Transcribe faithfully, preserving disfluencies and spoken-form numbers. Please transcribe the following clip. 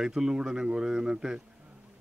రైతులను కూడా నేను కోరేది ఏంటంటే.